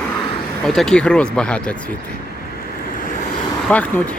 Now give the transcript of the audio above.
Отаких роз багато цвіте. Пахнуть.